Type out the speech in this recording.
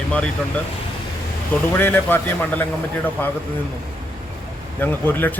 കൈമാറിയിട്ടുണ്ട്. തൊടുപുഴയിലെ പാർട്ടി മണ്ഡലം കമ്മിറ്റിയുടെ ഭാഗത്തു നിന്നും ഞങ്ങൾക്ക് 1 ലക്ഷം.